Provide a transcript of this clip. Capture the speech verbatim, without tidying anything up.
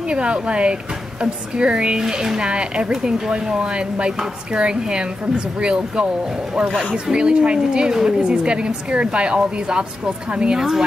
About like obscuring in that everything going on might be obscuring him from his real goal or what he's really trying to do, because he's getting obscured by all these obstacles coming in his way.